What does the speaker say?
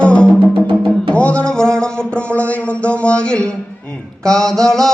மோதன புராணம் முற்றும் உள்ளதை உணர்ந்தோமாகில் காதலா.